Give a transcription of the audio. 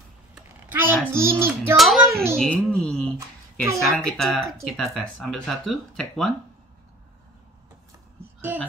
Kayak gini doang nih. Gini. Oke, sekarang kita tes. Ambil satu, take one.